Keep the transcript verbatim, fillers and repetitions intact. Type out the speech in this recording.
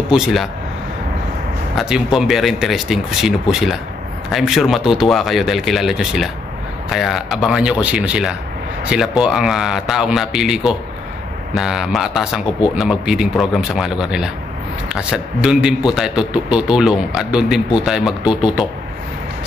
Po sila. At yung po ang very interesting kung sino po sila. I'm sure matutuwa kayo dahil kilala nyo sila. Kaya abangan nyo kung sino sila. Sila po ang uh, taong napili ko na maatasan ko po na mag-feeding program sa mga lugar nila. At sa, doon din po tayo tutulong at doon din po tayo magtututok.